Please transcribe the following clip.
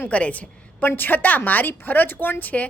કરે છે, પણ છતાં મારી ફરજ કોણ છે?